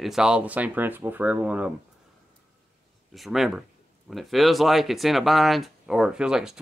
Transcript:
It's all the same principle for every one of them. Just remember, when it feels like it's in a bind, or it feels like it's